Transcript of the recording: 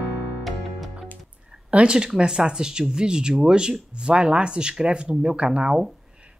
Antes de começar a assistir o vídeo de hoje, vai lá, se inscreve no meu canal.